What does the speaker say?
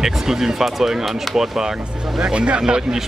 Exklusiven Fahrzeugen, an Sportwagen und an Leuten, die